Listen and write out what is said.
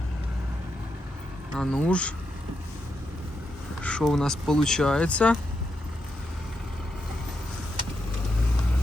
А ну ж, що у нас виходить?